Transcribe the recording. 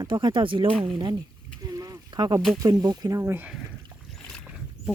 ตัวเขาเจ้าสิลงนี่นะนี่ แม่นบ่ เขาก็บุกเป็นบุกพี่น้องเลย บุ